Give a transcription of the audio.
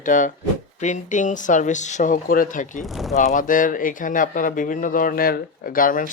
এটা printing service সহ করে থাকি। তো আমাদের এখানে আপনারা বিভিন্ন ধরনের গার্মেন্টস।